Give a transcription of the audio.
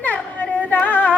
வருதா.